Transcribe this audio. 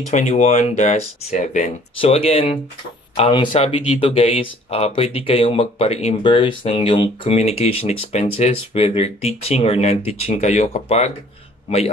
21-7. So again, ang sabi dito guys, pwede kayong magpa-reimburse ng yung communication expenses whether teaching or non-teaching kayo kapag may